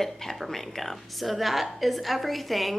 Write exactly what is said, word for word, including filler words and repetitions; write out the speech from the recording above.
Peppermint gum. So that is everything.